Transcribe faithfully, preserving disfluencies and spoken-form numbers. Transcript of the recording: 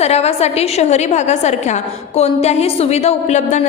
सरावासाठी शहरी भागासारख्या कोणत्याही सुविधा उपलब्ध.